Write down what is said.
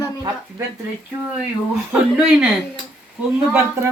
Happy birthday to you. കൊല്ലു ഇതിനെ. കൊന്ന് birthday.